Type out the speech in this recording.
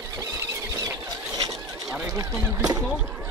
A jego stanowisko?